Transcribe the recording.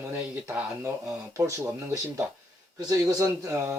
이게 다 볼 수가 없는 것입니다. 그래서 이것은